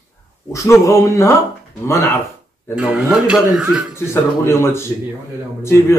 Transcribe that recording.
وشنو بغاو منها ما نعرف، لأنهم هما اللي باغيين تيسربوا لهم هذا الشيء. تيبيعوا.